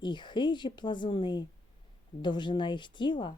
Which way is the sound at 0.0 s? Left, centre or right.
Centre.